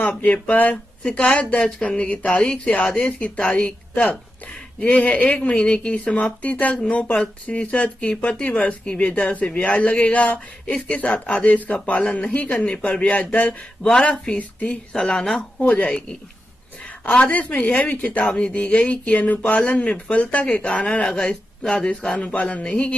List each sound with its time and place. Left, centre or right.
0.2 s speech: left
1.0 s speech: left
13.8 s speech: centre
15.6 s speech: left
17.1 s speech: left